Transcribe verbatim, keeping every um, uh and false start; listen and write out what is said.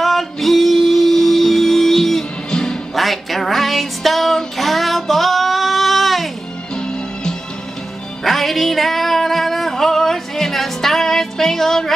On me like a rhinestone cowboy, riding out on a horse in a star-spangled.